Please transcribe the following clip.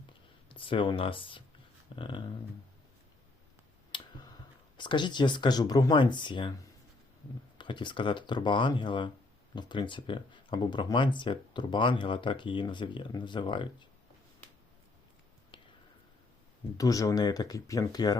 Це у нас, скажіть, я скажу, бругманція. Хотів сказати труба ангела. Ну, в принципі, або бругманція, труба ангела, так її називають. Дуже у неї такий п'янкий аромат.